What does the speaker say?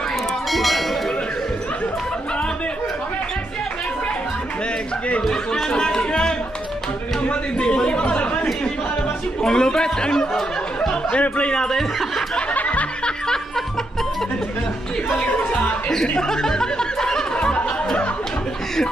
Grabe. Okay, next game, next game. Next game. Next game. Ang matindi. Ang lupit. Ang replay natin. Ibalik mo sa akin.